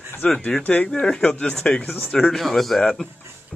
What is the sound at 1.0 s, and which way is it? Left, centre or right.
Speech, centre.